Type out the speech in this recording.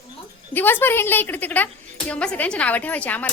दिवसभर हिंडले इकडे तिकडं, येऊन बस त्यांची नावं ठेवायची आम्हाला.